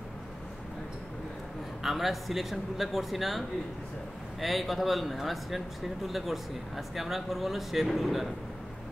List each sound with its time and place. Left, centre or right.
1.8 s speech: centre